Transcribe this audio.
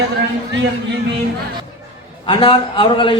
TNEB அன்னார் அவர்களை.